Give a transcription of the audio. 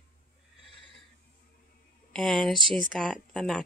And she's got the match.